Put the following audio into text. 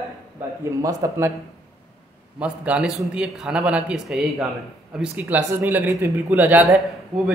बाकी ये मस्त अपना मस्त गाने सुनती है, खाना बनाती है, इसका यही काम है। अब इसकी क्लासेस नहीं लग रही तो ये बिल्कुल आज़ाद है। वो।